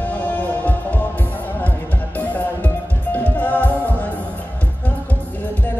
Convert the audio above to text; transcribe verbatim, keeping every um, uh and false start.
ว่าขอให้อายตัดใจ หาใหม่ หาคนอื่นได้